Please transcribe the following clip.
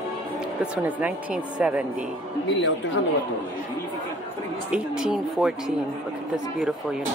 This one is 1970. 1814. Look at this beautiful unit.